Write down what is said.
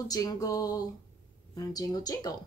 Jingle, and jingle, jingle.